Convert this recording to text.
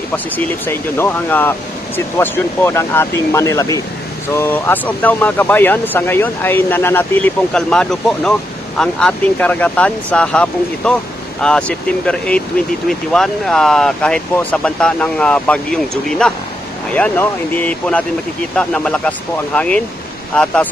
Ipasisilip sa inyo, no, ang sitwasyon po ng ating Manila Bay. So as of now, mga kabayan, sa ngayon ay nananatili pong kalmado po, no, ang ating karagatan sa hapong ito, September 8, 2021, kahit po sa banta ng bagyong Jolina. Ayan, no, hindi po natin makikita na malakas po ang hangin. At